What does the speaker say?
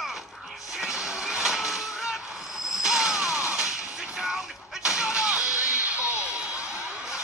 Sit down and shut up!